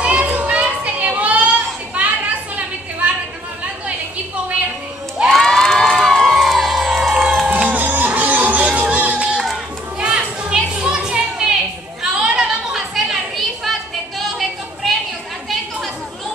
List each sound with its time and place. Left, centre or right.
0.0 s children playing: right
2.0 s a sound: right
5.4 s crowd: centre
7.4 s music: right
9.9 s children playing: centre
12.0 s chatter: centre
12.9 s a sound: centre